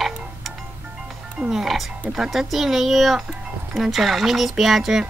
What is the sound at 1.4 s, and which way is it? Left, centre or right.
Speech, centre.